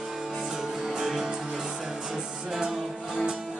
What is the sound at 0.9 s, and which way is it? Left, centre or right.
Music, centre.